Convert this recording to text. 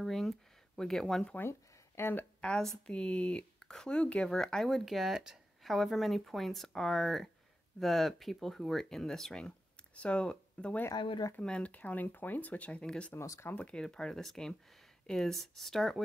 Ring would get 1 point. And as the clue giver, I would get however many points are the people who were in this ring. So the way I would recommend counting points, which I think is the most complicated part of this game, is start with